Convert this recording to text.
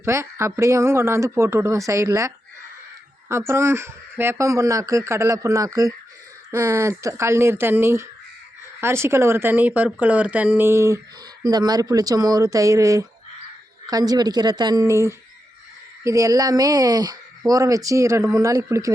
அப்படியே கொண்டாந்து போட்டு விடுவேன் சைடில். அப்புறம் வேப்பம் புண்ணாக்கு, கடலை புண்ணாக்கு, கழநீர் தண்ணி, அரிசி கழுவுற தண்ணி, பருப்பு கழுவுற தண்ணி, இந்த மாதிரி புளித்த மோர், தயிர், கஞ்சி வடிக்கிற தண்ணி, இது எல்லாமே ஊற வச்சு 2-3 நாளைக்கு புளிக்க.